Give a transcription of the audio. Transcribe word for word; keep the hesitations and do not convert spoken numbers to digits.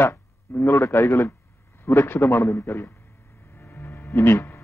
നിങ്ങളുടെ കൈകളിൽ സുരക്ഷിതമാണെന്ന് എനിക്കറിയാം. ഇനി.